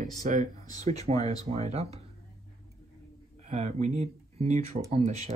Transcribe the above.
So switch wire is wired up. We need neutral on the shelf.